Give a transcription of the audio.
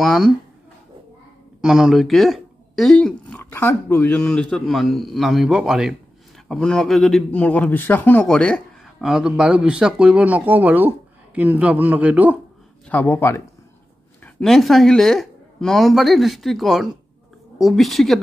1 মানলৈকে এই third provisional লিষ্টত নামিব পাৰে। আপোনালোকে যদি মোৰ কথা বিশ্বাসো নকৰে বাৰু, বিশ্বাস কৰিব নকওঁ বাৰু, কিন্তু আপোনালোকে এইটো চাব পাৰে। নেক্সট আহিলে নলবাৰী ডিষ্ট্ৰিক্টত OBC।